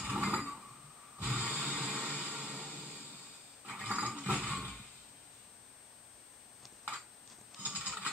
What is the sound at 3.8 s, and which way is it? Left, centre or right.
Dog, right.